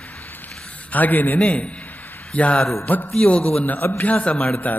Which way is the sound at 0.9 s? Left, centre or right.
Left.